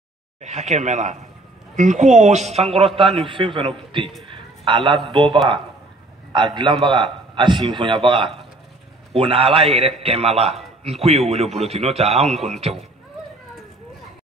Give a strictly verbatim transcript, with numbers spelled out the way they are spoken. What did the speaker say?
Hakɛ mɛn na n ko sankɔrɔta ni fɛn fɛn ten, a labɔbaga, a dilanbaga, a sinfonyabaga, o na Ala yɛrɛ tɛmala n ko ye wele bolo ten, n'o tɛ anw kɔni tɛ o.